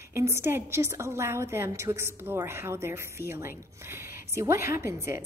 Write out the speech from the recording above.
Instead, just allow them to explore how they're feeling. See, what happens is